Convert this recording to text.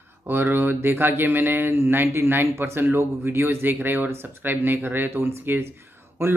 और देखा कि मैंने 99% लोग वीडियोस देख रहे हैं और सब्सक्राइब नहीं कर रहे, तो उन।